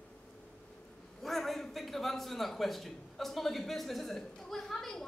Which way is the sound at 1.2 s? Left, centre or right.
Centre.